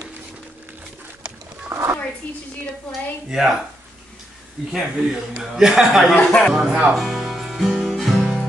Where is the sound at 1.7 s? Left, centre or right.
Right.